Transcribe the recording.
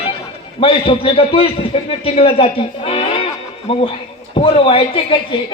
मै सुटली का तू मिटिंगला जाती, मग पोर व्हायचे कसे?